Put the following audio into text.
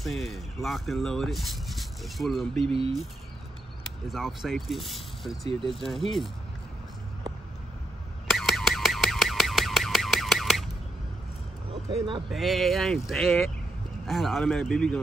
Saying locked and loaded. It's full of them BBs. It's off safety. For the see if that junk hitting. Okay, not bad. It ain't bad. I had an automatic BB gun.